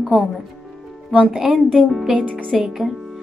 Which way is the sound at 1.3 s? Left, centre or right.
Centre.